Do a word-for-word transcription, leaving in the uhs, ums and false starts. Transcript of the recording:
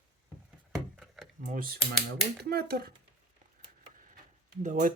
Ось у мене вольтметр. Давайте.